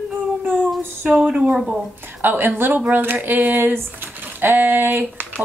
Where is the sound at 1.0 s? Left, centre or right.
Centre.